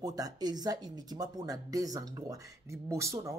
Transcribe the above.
Kota eza uniquement mpona deux endroits liboso na.